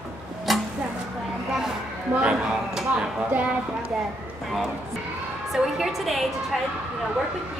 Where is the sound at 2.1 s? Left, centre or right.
Right.